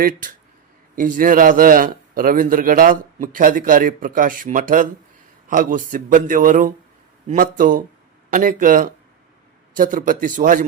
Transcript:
Engineer ಆದ ರವೀಂದ್ರ ಗಡಾದ್, ಮುಖ್ಯಾಧಿಕಾರಿ ಪ್ರಕಾಶ್ ಮಠದ್ ಹಾಗೂ ಸಿಬ್ಬಂದಿಯವರು ಮತ್ತು ಅನೇಕ ಛತ್ರಪತಿ ಶಿವಾಜಿ.